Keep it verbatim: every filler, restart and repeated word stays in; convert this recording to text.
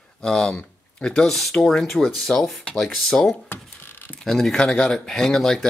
Um, it does store into itself like so, and then you kinda got it hanging like that.